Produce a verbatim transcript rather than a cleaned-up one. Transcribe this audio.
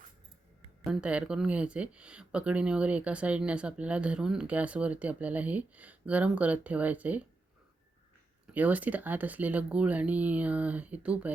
पण तयार करून घ्यायचे. पकडीने वगैरे एका साईडने असं आपल्याला धरून गॅसवरती आपल्याला हे गरम करत ठेवायचे. व्यवस्थित आत असलेलं गूळ आणि हे तूप आहे.